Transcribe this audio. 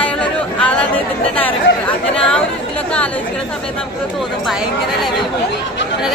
ഒരു ആളാണ് ഇതിന്റെ ഡയറക്ടർ. അങ്ങനെ ആ ഒരു ഇതിലൊക്കെ ആലോചിക്കുന്ന സമയത്ത് നമുക്ക് തോന്നും ഭയങ്കര ലെവൽ മൂവി.